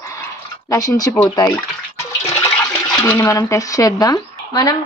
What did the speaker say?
నశించిపోతాయి. దీన్ని మనం టెస్ట్ చేద్దాం. మనం.